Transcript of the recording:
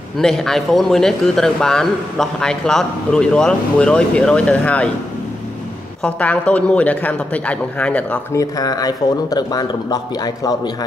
នេះ iPhone មួយនេះគឺត្រូវបានដោះ iCloud រួចរាល់100%ទៅហើយ។ ភស្តុតាងតូចមួយដែលខាង Top Tech អាចបង្ហាញអ្នកទាំងអស់គ្នាថា iPhone នឹងត្រូវបានរំដោះពី iCloud រួចហើយ។